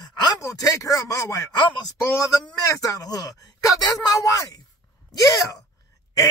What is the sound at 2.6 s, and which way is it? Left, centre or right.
Speech, left.